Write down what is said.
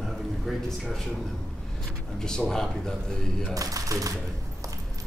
Having a great discussion, and I'm just so happy that they came today.